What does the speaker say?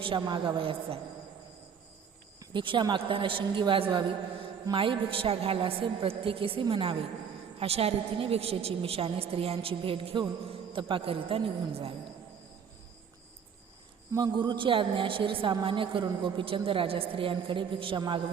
भिक्षा मागावयास जाय. भिक्षा मागताना शिंगी वाजवावी. माई भिक्षा घाल असे प्रत्येकीसी म्हणावे. अशा रीतीने भिक्षेची मिशाने स्त्रियांची भेट घेऊन तपाकरिता निघून जावे. मग गुरुची आज्ञा शिरसामान्य करून गोपीचंद राजा स्त्रियांकडे भिक्षा मागविण्यास.